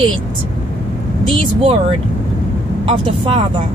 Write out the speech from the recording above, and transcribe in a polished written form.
These words of the Father.